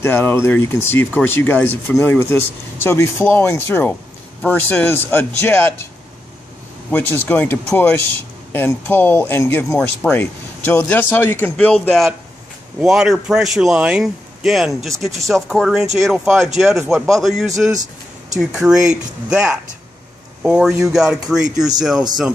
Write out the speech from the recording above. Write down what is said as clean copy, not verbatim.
That out of there, you can see, of course, you guys are familiar with this. So it'll be flowing through versus a jet, which is going to push and pull and give more spray. So that's how you can build that water pressure line. Again, just get yourself 1/4 inch 805 jet is what Butler uses to create that. Or you got to create yourself something.